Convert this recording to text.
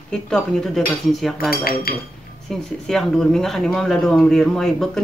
Ki topp ñu tuddee ko Sëñ Cheikh Fall Baye Góor. Sëñ Cheikh Ndour mi nga xam ne moom la doomam réer mooy bëkk.